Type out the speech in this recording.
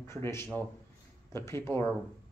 Traditional. The people are.